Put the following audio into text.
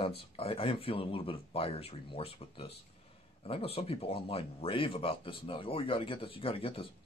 I am feeling a little bit of buyer's remorse with this. And I know some people online rave about this and they're like, oh, you got to get this, you got to get this.